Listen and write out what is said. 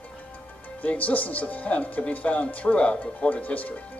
The existence of hemp can be found throughout recorded history.